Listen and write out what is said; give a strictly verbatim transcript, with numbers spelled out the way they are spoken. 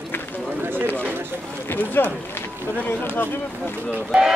Özcan.